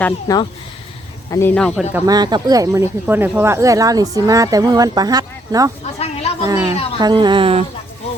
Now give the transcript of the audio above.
กันเนาะ อันนี้น้องเพิ่นก็มากับเอื้อยมื้อนี้คือคนเลยเพราะว่าเอื้อยเล่านี่สิมาแต่มื้อวันประหัสเนาะ ทาง